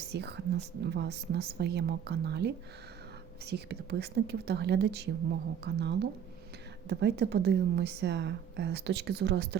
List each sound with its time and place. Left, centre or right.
0.1 s a woman's voice: right